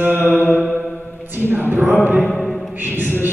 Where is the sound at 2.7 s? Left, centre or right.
Right.